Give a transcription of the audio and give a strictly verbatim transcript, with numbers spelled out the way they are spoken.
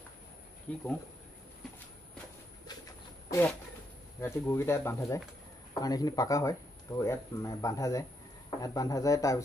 কি কওঁ, ইয়াত ৰাতি গৰুকেইটা ইয়াত বান্ধা যায়, কাৰণ এইখিনি পাকা হয়, তো ইয়াত বান্ধা যায়, ইয়াত বান্ধা যায়। তাৰপিছত।